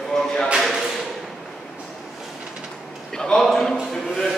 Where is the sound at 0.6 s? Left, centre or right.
Centre.